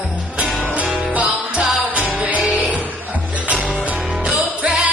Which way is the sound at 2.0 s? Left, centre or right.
Right.